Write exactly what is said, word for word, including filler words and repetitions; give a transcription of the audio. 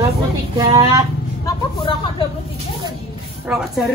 dua puluh tiga. Apa, Bu, rokok dua puluh tiga tadi? Rokok jarum.